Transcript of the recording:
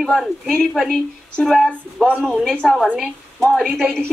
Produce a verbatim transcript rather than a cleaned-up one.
जीवन फेरि पनि सुरुवात गर्नुहुनेछ भन्ने म हृदयदेखि।